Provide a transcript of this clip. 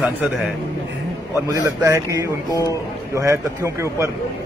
सांसद है और मुझे लगता है कि उनको जो है तथ्यों के ऊपर।